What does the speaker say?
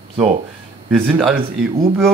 So, wir sind alles EU-Bürger.